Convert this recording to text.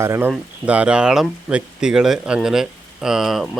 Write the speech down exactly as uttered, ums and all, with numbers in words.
കാരണം ധാരാളം വ്യക്തികൾ അങ്ങനെ.